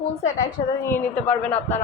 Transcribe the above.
Full set একসাথে নিয়ে নিতে পারবেন আপনারা।